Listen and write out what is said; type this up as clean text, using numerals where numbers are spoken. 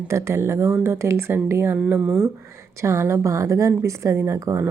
ఎంత తెల్లగా ఉందో తెలుసండి అన్నము. చాలా బాధగా అనిపిస్తుంది నాకు.